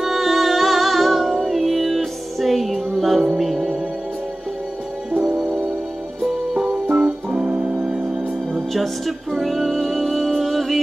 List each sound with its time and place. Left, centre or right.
0.0 s music: centre
6.5 s music: centre
7.8 s organ: centre
8.5 s music: centre